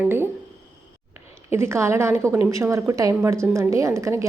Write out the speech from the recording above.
ఇది కాలడానికి ఒక నిమిషం వరకు టైం పడుతుందండి. అందుకని.